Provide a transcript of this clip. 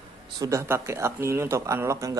Sudah pakai Agni ini untuk unlock yang